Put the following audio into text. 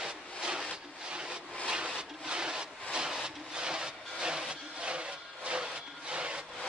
(no speech)